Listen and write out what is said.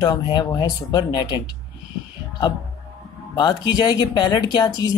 Term है वो है सुपरनेटेंट। अब बात की जाए कि पैलेट क्या चीज़।